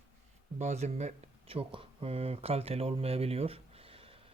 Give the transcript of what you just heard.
Bazen çok kaliteli olmayabiliyor.